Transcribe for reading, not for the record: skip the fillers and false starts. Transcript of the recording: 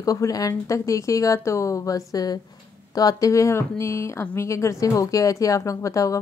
को full and तक देखिएगा। तो बस तो आते हुए हम अपनी अम्मी के घर से होके आए थे, आप लोगों को पता होगा।